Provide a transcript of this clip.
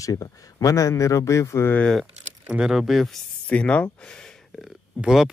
Машина. У мене не робив сигнал. Була.